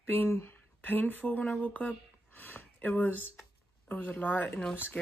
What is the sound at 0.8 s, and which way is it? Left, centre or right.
Speech, left.